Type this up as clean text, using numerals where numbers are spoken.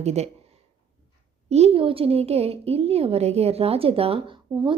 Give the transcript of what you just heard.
ಈ ಯೋಜನೆಗೆ ಇಲ್ಲಿಯವರೆಗೆ ರಾಜ್ಯದ.